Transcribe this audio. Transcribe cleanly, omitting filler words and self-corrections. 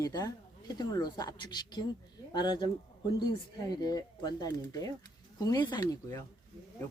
패딩을 넣어서 압축시킨 말하자면 본딩 스타일의 원단인데요. 국내산이고요.